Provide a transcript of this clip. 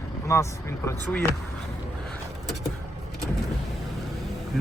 У нас він працює.